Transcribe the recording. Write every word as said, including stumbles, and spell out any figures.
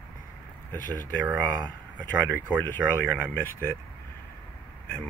This is their, uh, I tried to record this earlier and I missed it. And